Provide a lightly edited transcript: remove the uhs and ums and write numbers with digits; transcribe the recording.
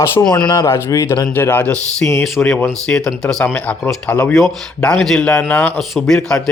આસુવર્ણના રાજવી ધનંજય રાજસિંહ સૂર્યવંશીએ તંત્ર સામે આક્રોશ ઠાલવ્યો. ડાંગ જિલ્લાના સુબીર ખાતે.